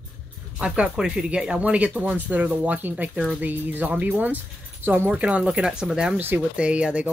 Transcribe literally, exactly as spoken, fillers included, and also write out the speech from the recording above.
I've got quite a few to get. I want to get the ones that are the walking, like they're the zombie ones. So I'm working on looking at some of them to see what they, uh, they go.